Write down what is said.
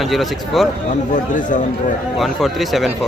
064 14374. 14374.